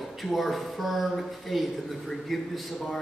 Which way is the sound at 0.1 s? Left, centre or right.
Centre.